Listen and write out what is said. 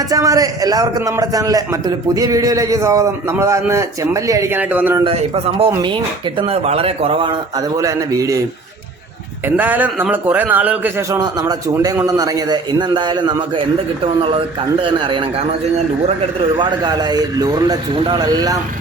അച്ഛാമാരെ എല്ലാവർക്കും നമ്മുടെ ചാനലിലെ മറ്റൊരു പുതിയ വീഡിയോയിലേക്ക് സ്വാഗതം. നമ്മൾ അന്ന് ചെമ്പല്ലി അടിക്കാനായിട്ട് വന്നിട്ടുണ്ട്. ഇപ്പൊ സംഭവം മീൻ കിട്ടുന്നത് വളരെ കുറവാണ്, അതുപോലെ തന്നെ വീഡിയോയും. എന്തായാലും നമ്മൾ കുറേ നാളുകൾക്ക് ശേഷമാണ് നമ്മുടെ ചൂണ്ടയും കൊണ്ടുവന്ന് ഇറങ്ങിയത്. ഇന്നെന്തായാലും നമുക്ക് എന്ത് കിട്ടുമെന്നുള്ളത് കണ്ട് തന്നെ അറിയണം. കാരണം വെച്ച് കഴിഞ്ഞാൽ ലൂറൊക്കെ എടുത്തിട്ട് ഒരുപാട് കാലമായി. ലൂറിന്റെ ചൂണ്ടകളെല്ലാം